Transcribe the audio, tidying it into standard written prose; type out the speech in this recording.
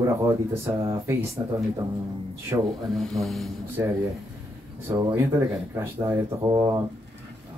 Ko dito sa phase na to nitong show, ano, nung serye. So, ayun talaga, nag-crash diet ako.